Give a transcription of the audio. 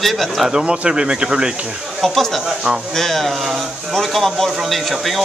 Det är bättre. Nej, då måste det bli mycket publik. Hoppas det. Ja. Det borde komma både från Linköping.